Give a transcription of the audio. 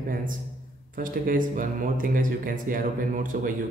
Friends, first guys, one more thing guys, you can see aeroplane mode. So guys, you